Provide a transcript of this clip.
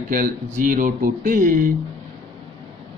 0 to t.